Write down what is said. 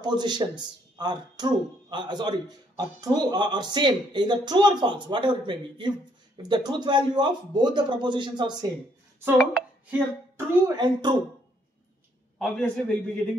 Propositions are true, are true or same, either true or false, whatever it may be. If the truth value of both the propositions are same. So here true and true, obviously we'll be getting.